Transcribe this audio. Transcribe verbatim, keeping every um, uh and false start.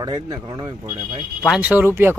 પડે જ ને, ઘણોય પડે ભાઈ. પાંચસો રૂપિયા.